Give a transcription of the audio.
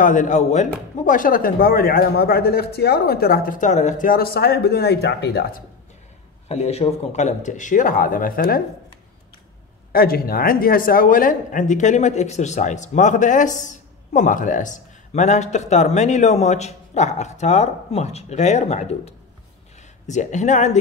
الأول مباشرة باوع لي على ما بعد الاختيار، وانت راح تختار الاختيار الصحيح بدون اي تعقيدات. خلي اشوفكم قلم تأشير هذا مثلا. اجي هنا عندي هسه اولا عندي كلمة exercise، ماخذ s؟ ما ماخذ s، معناها تختار many لو much؟ راح اختار much، غير معدود. زين، هنا عندي.